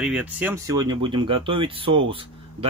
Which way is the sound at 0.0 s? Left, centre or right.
Centre.